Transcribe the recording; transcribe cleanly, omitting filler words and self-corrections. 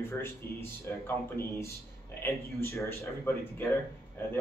Universities, companies, end users, everybody together. They